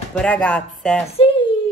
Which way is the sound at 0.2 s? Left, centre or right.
Centre.